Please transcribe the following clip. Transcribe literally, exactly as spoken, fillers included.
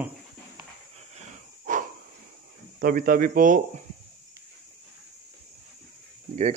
Tabi-tabi po.